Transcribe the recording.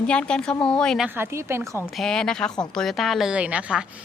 ญญาณการขโมยนะคะที่เป็นของแท้นะคะของโตโยต้าเลยนะคะ